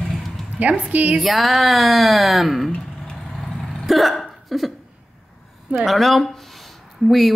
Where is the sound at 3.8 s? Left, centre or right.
Centre.